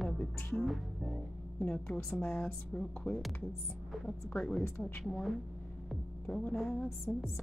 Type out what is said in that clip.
Of the teeth, you know, throw some ass real quick because that's a great way to start your morning. Throw an ass in a circle.